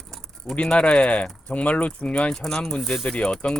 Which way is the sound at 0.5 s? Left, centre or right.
Left.